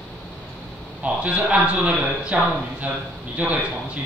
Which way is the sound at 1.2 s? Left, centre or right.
Centre.